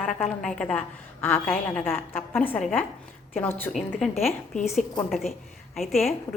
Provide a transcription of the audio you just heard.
రకాలు ఉన్నాయి కదా, ఆ కాయలు అనగా తప్పనిసరిగా తినొచ్చు. ఎందుకంటే పీసు ఎక్కువ ఉంటుంది. అయితే.